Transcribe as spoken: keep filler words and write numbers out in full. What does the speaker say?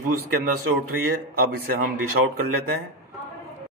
इसके अंदर से उठ रही है। अब इसे हम डिश आउट कर लेते हैं।